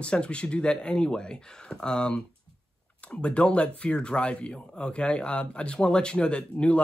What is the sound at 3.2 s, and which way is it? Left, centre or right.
Speech, left.